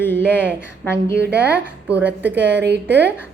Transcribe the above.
അല്ലേ? മങ്കിയുടെ പുറത്ത് കയറിയിട്ട്.